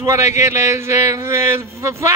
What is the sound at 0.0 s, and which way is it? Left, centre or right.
Speech, right.